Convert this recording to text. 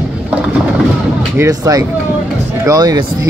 He just like, the goalie just, he